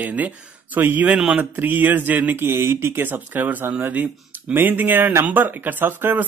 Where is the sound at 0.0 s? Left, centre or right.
Centre.